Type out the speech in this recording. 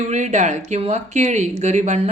पिवळी डाळ किंवा केळी गरिबांना.